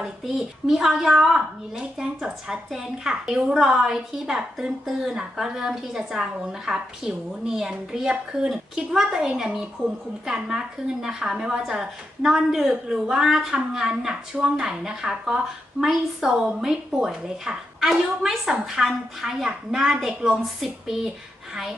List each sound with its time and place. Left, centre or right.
0.7 s a woman's voice: centre
9.8 s a woman's voice: right
10.2 s a woman's voice: centre